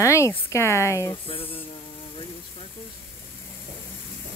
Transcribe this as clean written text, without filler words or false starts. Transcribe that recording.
Nice, guys. Better than regular sparklers?